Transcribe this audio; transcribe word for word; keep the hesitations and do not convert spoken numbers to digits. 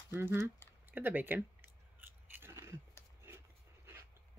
Mm-hmm. Get the bacon.